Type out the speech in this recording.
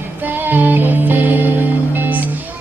Better things.